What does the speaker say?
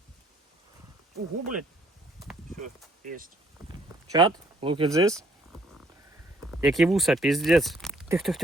Ого, блядь. Все, есть. Чат, look at this. Які вуса, пиздец. Тих, тих, тих.